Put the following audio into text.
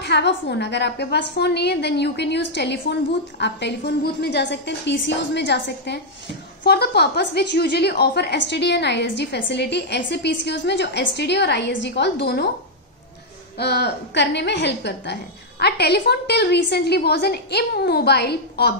Have a phone, अगर आपके पास phone नहीं है then you can use telephone booth, आप टेलीफोन बूथ में जा सकते हैं, पीसीओज में जा सकते हैं। For the purpose which usually offer STD and ISD facility, ऐसे पीसीओज में जो एसटीडी और आईएसडी कॉल दोनों करने में हेल्प करता है। A telephone till recently was an immobile.